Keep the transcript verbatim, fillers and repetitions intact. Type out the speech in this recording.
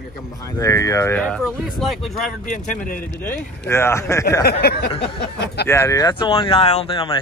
You're coming behind. There you go, yeah. And for a least likely driver to be intimidated today. Yeah. Yeah, dude, that's the one guy I don't think I'm gonna